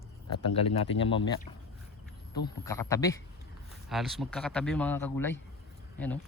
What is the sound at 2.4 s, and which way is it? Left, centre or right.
Speech, centre.